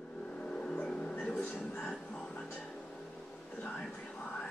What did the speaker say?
And it was in that moment that I realized.